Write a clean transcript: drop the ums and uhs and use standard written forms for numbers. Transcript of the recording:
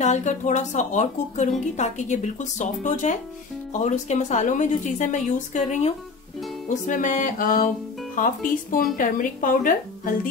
डालकर थोड़ा सा और कुक करूंगी ताकि ये बिल्कुल सॉफ्ट हो जाए। और उसके मसालों में जो चीज़ें मैं यूज़ कर रही हूँ उसमें मैं half teaspoon turmeric powder, हल्दी।